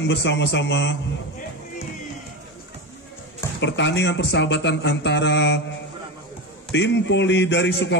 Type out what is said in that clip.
Bersama-sama pertandingan persahabatan antara tim voli dari Suka.